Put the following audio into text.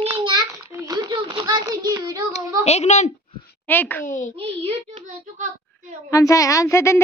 एक नन, एक। Ansa, ansa.